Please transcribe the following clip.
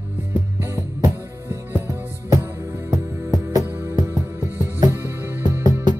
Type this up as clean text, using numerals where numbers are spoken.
And nothing else matters.